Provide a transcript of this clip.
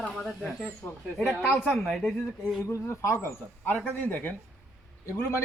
আমাদের দেশে চলতেছে। এটা কালচার না, এটা হচ্ছে এগুলো হচ্ছে ফাও কালচার। আর একটা জিনিস দেখেন, এগুলো মানে।